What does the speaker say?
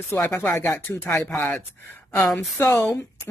So that's why I got two Tide Pods. So